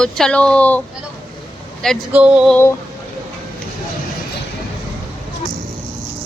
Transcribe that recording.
चलो, let's go.